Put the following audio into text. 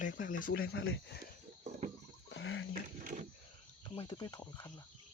แรงมากเลยสู้แรงมากเลย นี่ ทำไมถึงไม่ถอนคันล่ะ?